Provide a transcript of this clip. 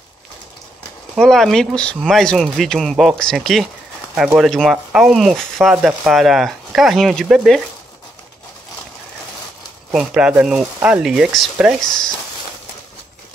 Olá amigos, mais um vídeo unboxing aqui, agora de uma almofada para carrinho de bebê, comprada no AliExpress.